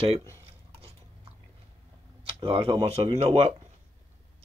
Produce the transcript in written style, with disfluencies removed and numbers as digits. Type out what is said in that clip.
Shape. So I told myself, you know what?